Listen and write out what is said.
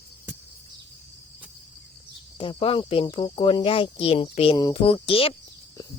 แต่พ้องเป็นผู้โกนยายกินเป็นผู้เก็บ